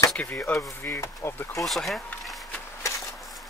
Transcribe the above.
Just give you an overview of the Corsa here.